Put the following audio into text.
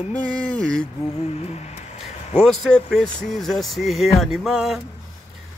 Amigo, você precisa se reanimar.